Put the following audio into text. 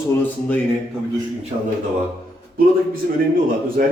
Sonrasında yine tabii duş imkanları da var. Buradaki bizim önemli olan özellikle